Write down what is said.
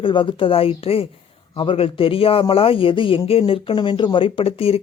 வகுத்ததாயிற்றே. அவர்கள் தெரியாமலா எது எங்கே நிற்கணும் என்று முறைப்படுத்தி.